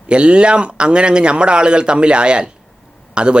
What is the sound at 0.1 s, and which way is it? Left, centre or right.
Speech, right.